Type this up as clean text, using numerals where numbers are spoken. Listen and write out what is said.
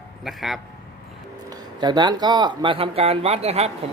นะครับ จากนั้นก็มาทำการวัดนะครับผม